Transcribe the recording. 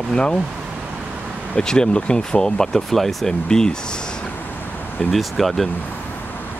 Now, actually I'm looking for butterflies and bees in this garden.